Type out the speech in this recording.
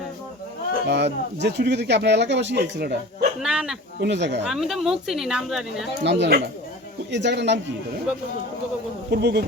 যে চুরি করতে কি আপনার এলাকাবাসী এই ছেলেটা? না না, অন্য জায়গায়। আমি তো মুখ চিনি, নাম জানি না। নাম জানেন না। এই জায়গাটার নাম কি? পূর্ব।